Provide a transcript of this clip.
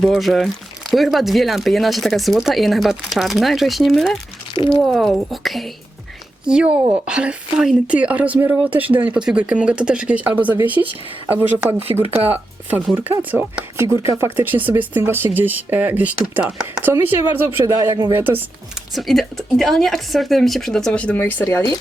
Boże. Były chyba dwie lampy, jedna się taka złota i jedna chyba czarna, jeżeli się nie mylę. Wow, okej. Jo, ale fajny, ty, a rozmiarowo też idealnie pod figurkę. Mogę to też gdzieś albo zawiesić, albo że figurka... Fagurka, co? Figurka faktycznie sobie z tym właśnie gdzieś tupta. Co mi się bardzo przyda, jak mówię, to jest idealnie akcesoria, które mi się przydadzą właśnie do moich seriali.